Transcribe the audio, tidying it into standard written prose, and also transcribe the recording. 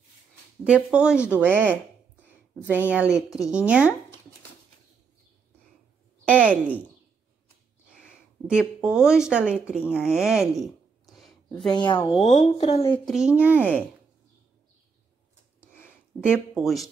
Depois do E, vem a letrinha L. Depois da letrinha L, vem a outra letrinha E. Depois